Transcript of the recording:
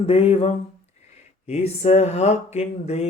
ദൈവം, യിസ്ഹാക്കിൻ.